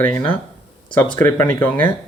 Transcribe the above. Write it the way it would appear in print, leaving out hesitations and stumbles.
Subscribe பண்ணிக்கோங்க.